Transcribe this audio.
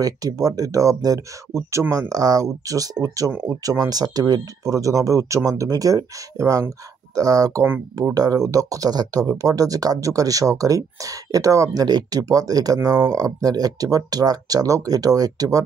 একটি পদ, এটাও আপনার উচ্চমান সার্টিফিকেট প্রয়োজন হবে উচ্চ মাধ্যমিকের এবং কম্পিউটার দক্ষতা থাকতে হবে। পদটা হচ্ছে কার্যকারী সহকারী, এটাও আপনার একটি পদ, এখানেও আপনার একটি পদ। ট্রাক চালক, এটাও একটি পদ।